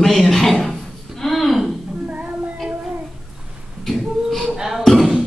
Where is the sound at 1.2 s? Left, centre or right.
Centre.